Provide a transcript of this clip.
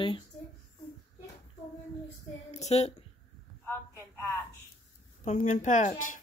Sit. Pumpkin patch. Pumpkin patch.